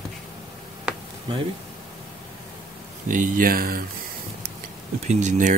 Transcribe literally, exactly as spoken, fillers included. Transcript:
Maybe. The, uh, the pins in there.